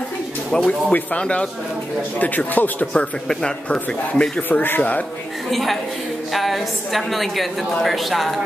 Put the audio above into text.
Well, we found out that you're close to perfect, but not perfect. You made your first shot. Yeah, it was definitely good that the first shot.